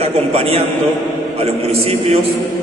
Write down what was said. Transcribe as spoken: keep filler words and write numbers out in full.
Acompañando a los municipios.